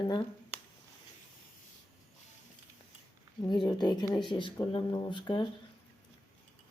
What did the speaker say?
না। ভিডিওটা এখানেই শেষ করলাম। নমস্কার।